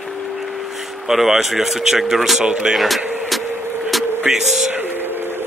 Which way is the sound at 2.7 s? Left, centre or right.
Centre.